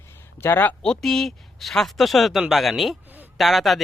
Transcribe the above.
যারা অতি স্বাস্থ্য সচেতন বাগানি তারা তাদের।